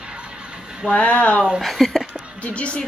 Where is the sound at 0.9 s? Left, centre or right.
Left.